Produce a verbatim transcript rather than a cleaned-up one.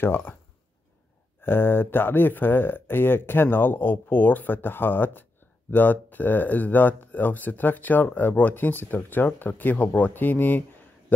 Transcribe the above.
آه، تعريفها هي canal أو pore، فتحات، that uh, that of structure، protein structure، تركيبها بروتيني.